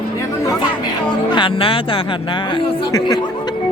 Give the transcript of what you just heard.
ฮันน่าจ้ะฮันน่า